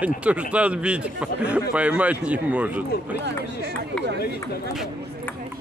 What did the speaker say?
Не то что отбить, поймать не может.